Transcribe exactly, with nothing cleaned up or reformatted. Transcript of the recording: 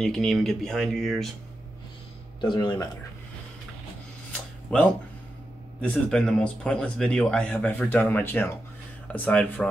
You can even get behind your ears. Doesn't really matter. Well, this has been the most pointless video I have ever done on my channel, aside from